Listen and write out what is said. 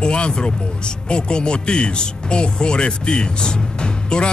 Ο άνθρωπος, ο κομμωτής, ο χορευτής. Το